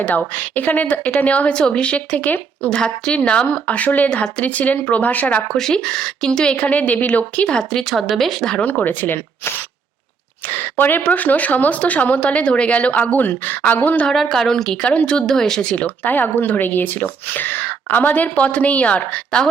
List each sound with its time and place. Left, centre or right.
0.3 s speech: left
5.5 s speech: centre
7.9 s speech: centre
8.6 s speech: left
14.1 s speech: centre
15.7 s speech: left